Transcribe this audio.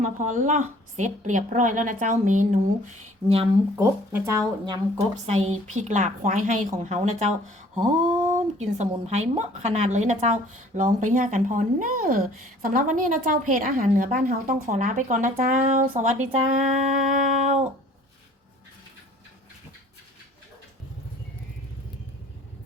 มาผ่อลอ เสร็จเรียบร้อยแล้วนะเจ้า เมนูยำกบนะเจ้า ยำกบใส่พริกลาบควายไห้ของเฮานะเจ้า หอมกลิ่นสมุนไพรเหมาะขนาดเลยนะเจ้า ลองไปเยียะกั๋นผ่อเน่อ สำหรับวันนี้นะเจ้า เพจอาหารเหนือบ้านเฮาต้องขอลาไปก่อนนะเจ้า สวัสดีเจ้า